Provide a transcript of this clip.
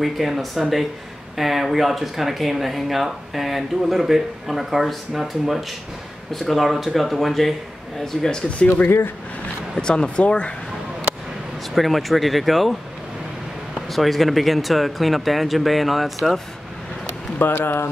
Weekend, a Sunday, and we all just kind of came to hang out and do a little bit on our cars, not too much. Mr. Gallardo took out the 1J. As you guys can see over here, it's on the floor. It's pretty much ready to go. So he's gonna begin to clean up the engine bay and all that stuff. But